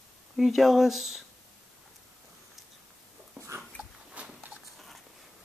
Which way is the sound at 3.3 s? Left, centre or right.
Right.